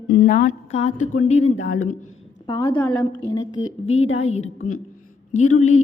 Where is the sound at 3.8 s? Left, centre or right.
Left.